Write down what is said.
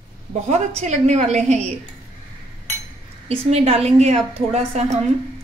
बहुत अच्छे लगने वाले हैं ये। इसमें डालेंगे अब थोड़ा सा हम।